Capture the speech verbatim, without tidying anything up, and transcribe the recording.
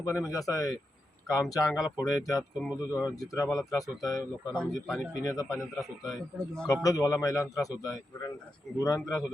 म्हणजे असं आहे का आमच्या अंगाला फोडे येतात, कोण बोलतो जित्राबाला त्रास होत आहे लोकांना, म्हणजे पाणी पिण्याचा पाण्याचा त्रास होत आहे, कपडे धुवायला महिलांना त्रास होत आहे, गुरांना त्रास होत.